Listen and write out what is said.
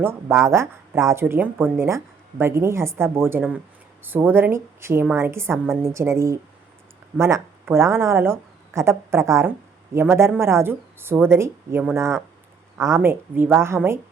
బాగా ప్రాచుర్యం పొందిన భగినీహస్త భోజనం సోదరుని క్షేమానికి సంబంధించినది. మన పురాణాలలో కథ ప్రకారం యమధర్మరాజు సోదరి యమున. ఆమె వివాహమై.